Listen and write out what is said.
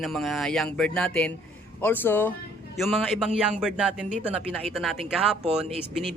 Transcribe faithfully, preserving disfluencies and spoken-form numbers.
Ng mga young bird natin. Also, yung mga ibang young bird natin dito na pinakita natin kahapon is binibigay.